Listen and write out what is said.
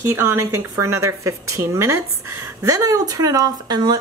Heat on, I think, for another 15 minutes. Then I will turn it off and let